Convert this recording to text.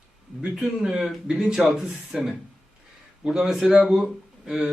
Bütün bilinçaltı sistemi. Burada mesela bu.